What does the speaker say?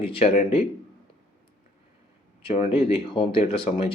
ఇచ్చారండి. చూడండి, ఇది హోమ్ థియేటర్ సంబంధించి.